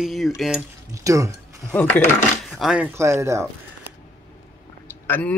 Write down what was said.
D-U-N, done. Okay, ironcladded out. I